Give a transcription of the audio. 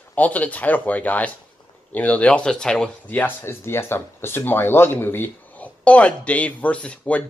Alternate title for it, guys. Even though the alternate title, DS is DS, the Super Mario Logan movie, or Dave versus